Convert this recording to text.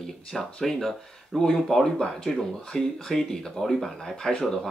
影像。所以呢，如果用薄铝板这种黑底的薄铝板来拍摄的话，